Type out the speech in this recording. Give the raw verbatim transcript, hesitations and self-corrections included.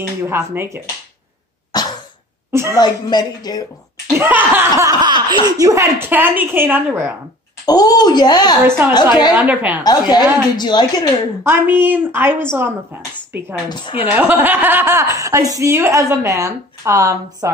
You half naked. Like many do. You had candy cane underwear on. Oh, yeah. The first time I saw Okay. your underpants. Okay. Yeah. Did you like it or? I mean, I was on the fence because, you know, I see you as a man. Um, sorry.